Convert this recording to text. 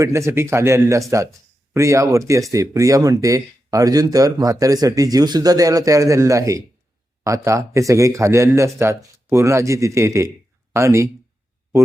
भेटण्यासाठी खाली आलेले असतात. प्रिया वरती असते. प्रिया म्हणते, अर्जुन तर म्हातारीसाठी जीवसुद्धा द्यायला तयार झालेला आहे. आता हे सगळे खाली आलेले असतात. पूर्णाजी तिथे येते आणि.